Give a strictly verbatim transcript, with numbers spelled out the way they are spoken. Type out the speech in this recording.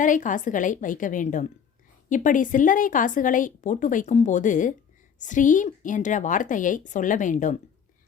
சில்லறை காசுகளை வைக்க வேண்டும். இப்படி சில்லறை காசுகளை போட்டு வைக்கும்போது ஸ்ரீம் என்ற வார்த்தையை சொல்ல வேண்டும்.